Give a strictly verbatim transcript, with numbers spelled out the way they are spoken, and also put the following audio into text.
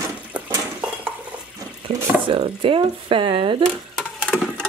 Okay, so they're fed.